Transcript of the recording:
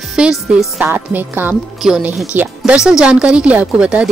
फिर से साथ में काम क्यों नहीं किया। दरअसल जानकारी के लिए आपको बता दें।